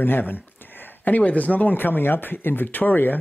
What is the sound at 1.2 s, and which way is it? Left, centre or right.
Speech, left.